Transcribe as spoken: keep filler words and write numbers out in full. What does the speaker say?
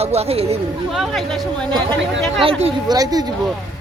বুয়া খাইয়ে দিবি। রাইতে দিব, রাইতে দিব।